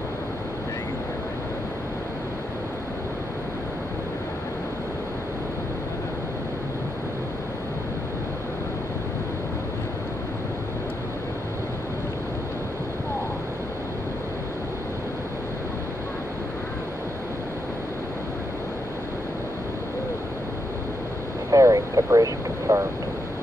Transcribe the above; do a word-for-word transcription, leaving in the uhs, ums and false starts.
Fairing separation confirmed.